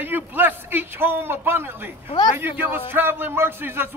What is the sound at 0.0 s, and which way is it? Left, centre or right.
A man's voice, right.